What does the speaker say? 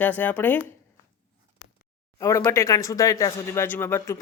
જશે. આપણે બટેકાને સુધારી ત્યાં સુધી બાજુમાં બટું.